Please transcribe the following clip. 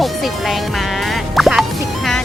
60 แรงม้า คลัตช์15